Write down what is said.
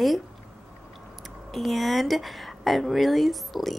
And I'm really sleepy.